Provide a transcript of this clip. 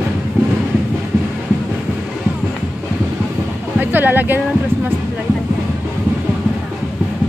Ito, lalagyan na ng Christmas light.